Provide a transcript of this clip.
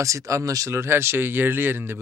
Basit, anlaşılır, her şey yerli yerinde.